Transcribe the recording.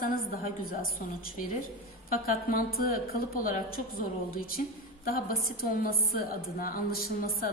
Daha güzel sonuç verir. Fakat mantığı kalıp olarak çok zor olduğu için daha basit olması adına, anlaşılması